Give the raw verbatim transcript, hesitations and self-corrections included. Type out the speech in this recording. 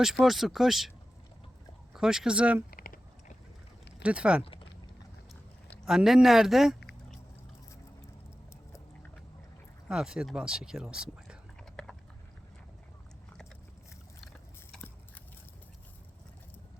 Koş Porsuk koş. Koş kızım. Lütfen. Annen nerede? Afiyet bal şeker olsun bakalım.